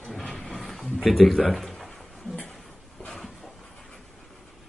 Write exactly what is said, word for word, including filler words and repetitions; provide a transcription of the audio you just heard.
C'est exact.